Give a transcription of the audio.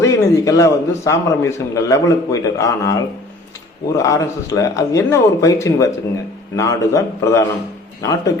உதயநிதிக்கெல்லாம் வந்து சாமரம் வீசுங்கிற லெவலுக்கு போயிட்டார். ஆனால் ஒரு ஆர்எஸ்எஸ்ல அது என்ன ஒரு பயிற்சின்னு பார்த்துக்குங்க. நாடு தான் பிரதானம், நாட்டுக்கு.